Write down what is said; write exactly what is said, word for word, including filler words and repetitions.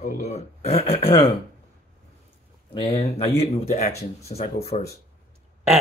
Hold on. And now you hit me with the action since I go first.